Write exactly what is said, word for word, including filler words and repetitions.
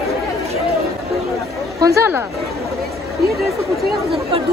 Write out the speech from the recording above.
कौन सा वाला? ये ड्रेस तो पूछेगा।